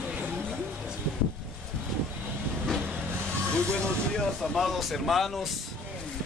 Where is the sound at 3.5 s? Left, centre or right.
Left.